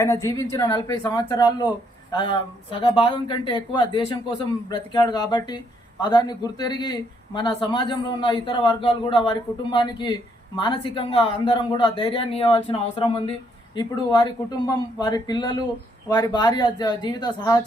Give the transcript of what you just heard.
ఆయన జీవించిన 40 సంవత్సరాల్లో సగభాగం కంటే ఎక్కువ దేశం కోసం బ్రతికాడు. కాబట్టి దాన్ని గుర్తెరిగి మన సమాజంలో ఉన్న ఇతర వర్గాలు కూడా వారి కుటుంబానికి మానసికంగా అందరం కూడా ధైర్యాన్ని ఇవ్వాల్సిన అవసరం ఉంది. ఇప్పుడు వారి కుటుంబం, వారి పిల్లలు, వారి భార్య జీవిత.